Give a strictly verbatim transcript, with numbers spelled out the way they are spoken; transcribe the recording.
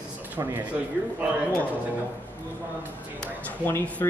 twenty-eight. So you are at Whoa. twenty-three.